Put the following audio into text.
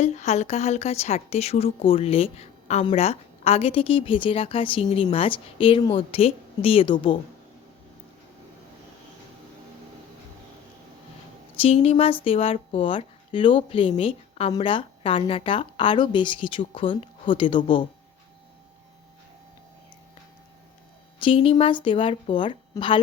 হালকা হালকা ছাড়তে শুরু করলে আমরা আগে থেকেই ভেজে রাখা চিংড়ি মাছ এর মধ্যে দিয়ে দেবো। চিংড়ি মাছ দেওয়ার পর লো ফ্লেমে আমরা রান্নাটা আরও বেশ কিছুক্ষণ হতে দেবো। চিংড়ি মাছ দেওয়ার পর ভালো।